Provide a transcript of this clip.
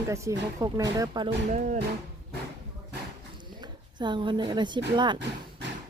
ก็สิหกๆในเด้อปลาลุงเด้อเนาะ สร้างคนหนึ่งละ10 ล้าน